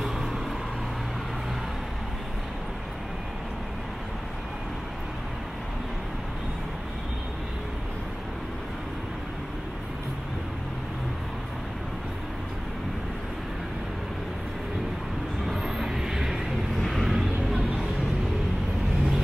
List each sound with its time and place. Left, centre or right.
15.6 s vehicle: centre
16.8 s music: centre